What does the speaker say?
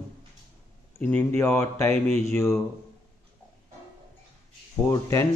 In India, time is 4:10.